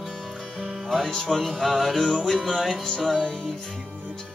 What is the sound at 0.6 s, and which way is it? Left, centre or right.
Music, centre.